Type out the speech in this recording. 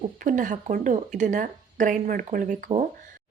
ಉಪ್ಪನ್ನು ಹಾಕ್ಕೊಂಡು ಇದನ್ನು ಗ್ರೈಂಡ್ ಮಾಡ್ಕೊಳ್ಬೇಕು.